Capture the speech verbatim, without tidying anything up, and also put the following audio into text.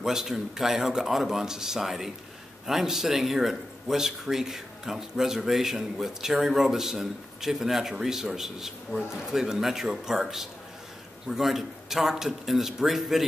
Western Cuyahoga Audubon Society, and I'm sitting here at West Creek Reservation with Terry Robison, Chief of Natural Resources for the Cleveland Metro Parks. We're going to talk to, in this brief video.